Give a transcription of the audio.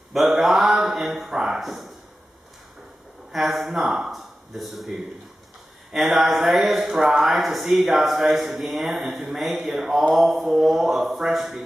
But God in Christ has not disappeared. And Isaiah's cry to see God's face again and to make it all full of fresh